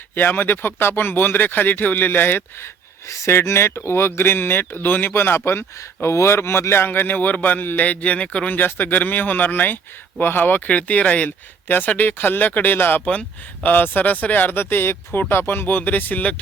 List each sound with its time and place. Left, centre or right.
0.1 s speech: left
2.6 s speech: left
5.5 s speech: left
8.5 s speech: left
10.7 s speech: left
11.3 s speech: left
13.1 s speech: left